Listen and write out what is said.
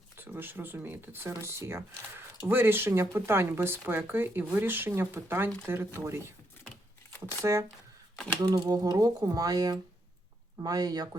Це ви ж розумієте, це Росія. Вирішення питань безпеки і вирішення питань територій. Оце до Нового року має якось.